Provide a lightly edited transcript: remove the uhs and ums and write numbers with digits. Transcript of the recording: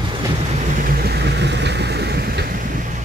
(no speech)